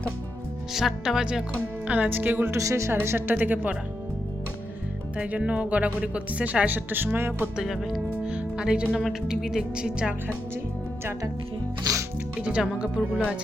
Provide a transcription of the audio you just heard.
7টা বাজে এখন, আর আজকে গুলটুসে 7:30 থেকে পড়া, তাই জন্য গড়াগড়ি করতেছে। 7:30টার সময় পড়তে যাবে। আর এই জন্য আমরা একটু টিভি দেখছি, চা খাচ্ছি। চাটা খেয়ে এই যে জামা কাপড়গুলো আছে।